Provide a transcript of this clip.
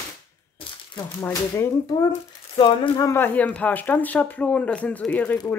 Nochmal die Regenbögen. So, und dann haben wir hier ein paar Stanzschablonen. Das sind so irreguläre.